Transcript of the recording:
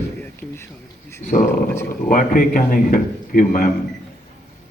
So what way can I help you, ma'am?